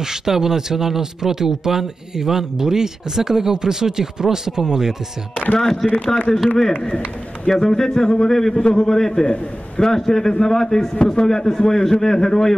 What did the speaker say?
Штабу національного спротиву пан Іван Бурій закликав присутніх просто помолитися. Краще вітати живих. Я завжди це говорив і буду говорити. Краще визнавати і прославляти своїх живих героїв.